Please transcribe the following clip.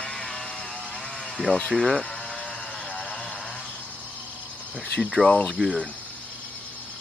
Y'all see that? She draws good.